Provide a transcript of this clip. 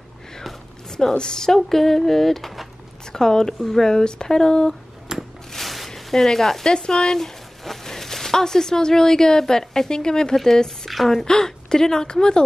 It smells so good. It's called Rose Petal. Then I got this one. Also smells really good, but I think I might put this on. Did it not come with a